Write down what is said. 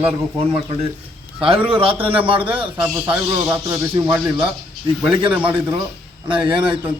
ಎಲ್ಲರಿಗೂ ಫೋನ್ ಮಾಡ್ಕೊಂಡು ಸಾಹೇಬ್ರಿಗೂ ರಾತ್ರಿನೇ ಮಾಡಿದೆ. ಸಾಹೇಬರು ರಾತ್ರಿ ರಿಸೀವ್ ಮಾಡಲಿಲ್ಲ. ಈಗ ಬೆಳಿಗ್ಗೆನೇ ಮಾಡಿದರು. ಅಣ್ಣ, ಏನಾಯ್ತು ಅಂತ.